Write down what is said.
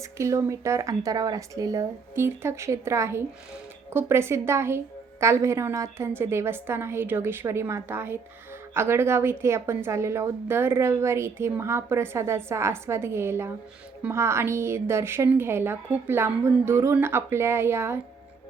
Kilometre अंतरावर असलेलं तीर्थक्षेत्र आहे. खूप प्रसिद्ध आहे. कालभैरवनाथांचे देवस्थान आहे. जोगेश्वरी माता आहेत. आगडगाव इथे आपण चाललेलो आहोत. दर रविवारी इथे महाप्रसादाचा आस्वाद घ्यायला आणि दर्शन घ्यायला खूप लांबून दुरून आपल्या या.